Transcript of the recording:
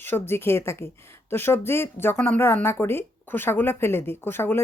সবজি খেয়ে থাকি। তো সবজি যখন আমরা রান্না করি খোসাগুলো ফেলে দিই, খোসাগুলো।